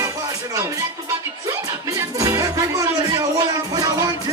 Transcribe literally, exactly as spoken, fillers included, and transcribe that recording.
Party now. Every man with the whole and one.